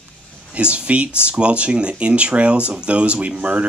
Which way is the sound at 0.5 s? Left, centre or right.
Right.